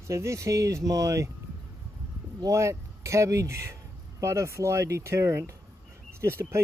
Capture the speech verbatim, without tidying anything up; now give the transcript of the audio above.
So this here is my white cabbage butterfly deterrent. It's just a piece.